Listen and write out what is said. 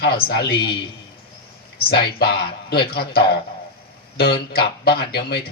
ข้าวสาลี ใส่บาตรด้วยข้าวตอก เดินกลับบ้านยังไม่